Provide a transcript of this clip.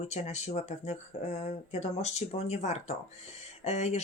Na siłę pewnych wiadomości, bo nie warto.